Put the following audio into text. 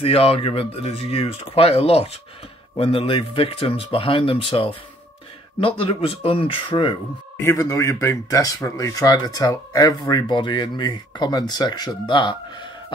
The argument that is used quite a lot when they leave victims behind themselves. Not that it was untrue, even though you've been desperately trying to tell everybody in me comment section that.